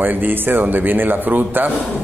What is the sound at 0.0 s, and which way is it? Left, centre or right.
A man's voice, right.